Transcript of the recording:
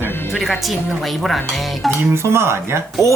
둘이 같이 있는 거야 이불 안에. 님 소망 아니야? 오.